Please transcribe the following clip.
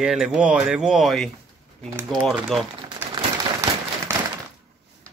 Le vuoi, le vuoi? Ingordo.